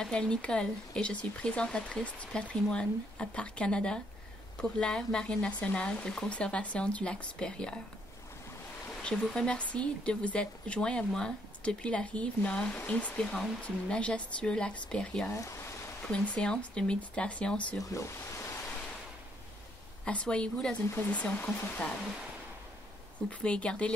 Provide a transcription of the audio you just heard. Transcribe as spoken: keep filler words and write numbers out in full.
M'appelle Nicole et je suis présentatrice du patrimoine à Parcs Canada pour l'aire marine nationale de conservation du lac Supérieur. Je vous remercie de vous être joint à moi depuis la rive nord inspirante du majestueux lac Supérieur pour une séance de méditation sur l'eau. Assoyez-vous dans une position confortable. Vous pouvez garder